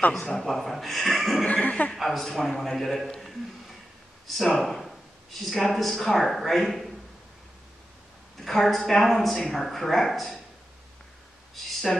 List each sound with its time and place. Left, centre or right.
0.3 s speech: centre
1.4 s speech: left
2.0 s speech: centre
4.4 s speech: centre
8.4 s a woman's voice: centre
11.9 s a woman's voice: centre